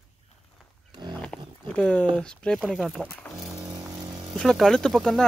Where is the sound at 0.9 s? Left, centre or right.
Right.